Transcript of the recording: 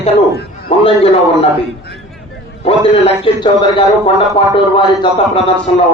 ముందంజలో ఉన్నవి. పోతిన లక్ష్మీ చౌదరి గారు కొండపాటూరు వారి జత ప్రదర్శనలో.